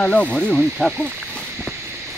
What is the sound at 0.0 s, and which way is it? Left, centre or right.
Speech, centre.